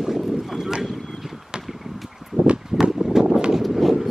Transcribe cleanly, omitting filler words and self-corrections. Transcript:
Three.